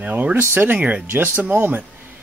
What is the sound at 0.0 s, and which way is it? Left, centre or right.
Speech, right.